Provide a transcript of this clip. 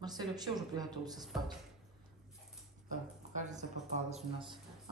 Марсель вообще уже приготовился спать. Так, кажется, попалась у нас.